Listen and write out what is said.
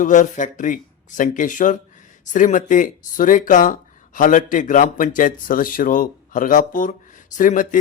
Sugar factory Sankeshwar, Shrimati Surekha Halatti ಗ್ರಾಮ ಪಂಚಾಯತ್ ಸದಸ್ಯರು ಹರಗಾಪುರ್, ಶ್ರೀಮತಿ.